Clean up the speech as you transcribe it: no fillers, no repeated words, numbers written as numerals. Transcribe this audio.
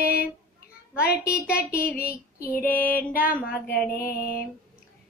வரட்டி தட்டி விற்கிறேன்டா மகனே.